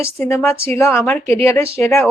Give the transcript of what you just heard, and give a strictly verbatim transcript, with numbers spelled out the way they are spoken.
Cinema ছিল আমার ক্যারিয়ারের সেরা।